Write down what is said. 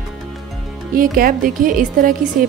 ये कैप देखिए इस तरह की शेप।